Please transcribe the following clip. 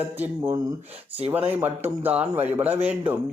முன் சிவனை மட்டும்தான் வழிபட வேண்டும்.